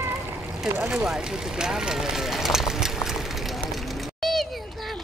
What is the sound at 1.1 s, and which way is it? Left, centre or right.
Speech, centre.